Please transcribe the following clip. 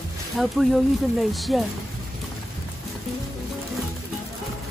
毫不犹豫的买下。